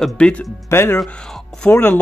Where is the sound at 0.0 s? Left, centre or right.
Centre.